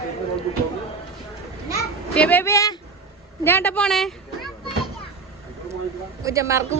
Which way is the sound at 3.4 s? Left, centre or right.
Centre.